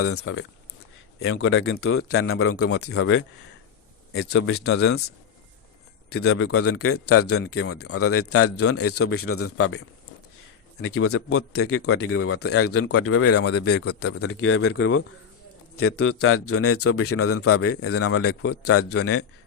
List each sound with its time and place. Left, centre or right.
0.0 s a man's voice: left
13.4 s speech: left
13.7 s a man's voice: left